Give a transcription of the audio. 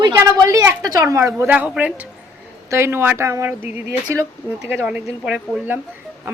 তুই কেন বললি একটা চড় মারবো? দেখো ফ্রেন্ড, তো এই নোয়াটা আমার দিদি দিয়েছিল, ঠিক আছে, অনেকদিন পরে পরলাম।